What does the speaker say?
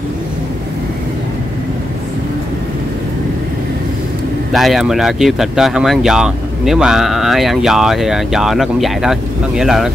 Đây mình kêu thịt thôi, không ăn giò. Nếu mà ai ăn giò thì giò nó cũng vậy thôi, có nghĩa là nó.